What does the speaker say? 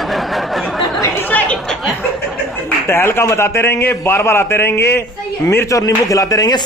तहलका मचाते रहेंगे, बार बार आते रहेंगे, मिर्च और नींबू खिलाते रहेंगे।